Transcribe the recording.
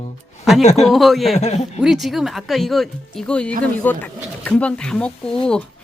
아니, 예. 우리 지금 아까 이거 지금 이거 딱 금방 다 먹고.